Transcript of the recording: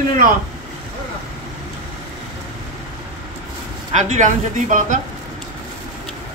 না আর দুই রান সাথে পালাতা।